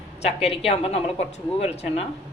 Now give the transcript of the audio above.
ചക്കയിലേക്കാകുമ്പോൾ നമ്മൾ കുറച്ചും കൂടി വെളിച്ചെണ്ണ.